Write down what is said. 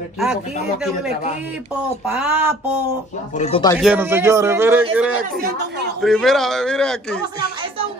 Aquí tengo mi equipo, papo. Pero esto está lleno, señores. Miren, miren aquí. Primera vez, miren aquí. ¿Cómo se llama? Este es un